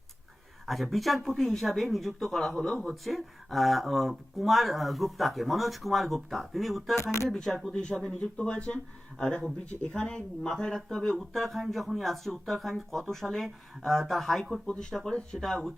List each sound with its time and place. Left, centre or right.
0.6 s speech: centre
6.9 s speech: left
7.3 s speech: centre
14.7 s speech: centre